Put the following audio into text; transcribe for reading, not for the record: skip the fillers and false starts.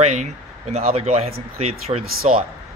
When the other guy hasn't cleared through the site.